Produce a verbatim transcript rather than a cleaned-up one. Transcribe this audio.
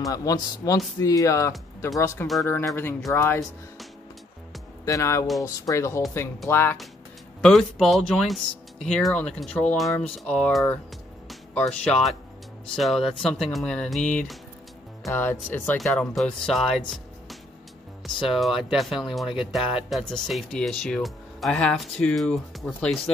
Once, once the, uh, the rust converter and everything dries, then I will spray the whole thing black. Both ball joints here on the control arms are, are shot, so that's something I'm gonna need. Uh, it's, it's like that on both sides, so I definitely wanna get that. That's a safety issue. I have to replace